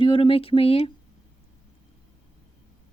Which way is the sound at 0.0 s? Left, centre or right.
Centre.